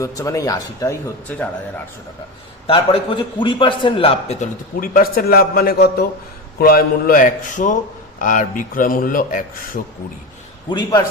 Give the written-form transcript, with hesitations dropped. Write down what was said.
হচ্ছে, মানে এই 80টাই হচ্ছে 4800 টাকা। তারপরে কি বলছে? 20% লাভ পেতে হলে, তো 20% লাভ মানে কত? ক্রয় মূল্য 100 আর বিক্রয় মূল্য 120। 20।